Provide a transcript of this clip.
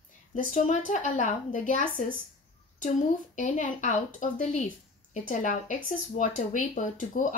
The stomata allow the gases to move in and out of the leaf. It allows excess water vapor to go